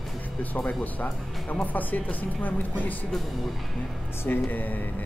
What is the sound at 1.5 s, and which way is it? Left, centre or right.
Speech, left.